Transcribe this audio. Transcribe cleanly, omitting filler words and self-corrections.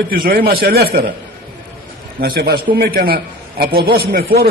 Τη ζωή μας ελεύθερα. Να σεβαστούμε και να αποδώσουμε φόρο.